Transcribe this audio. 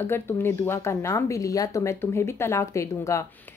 अगर तुमने दुआ का नाम भी लिया तो मैं तुम्हें भी तलाक दे दूंगा।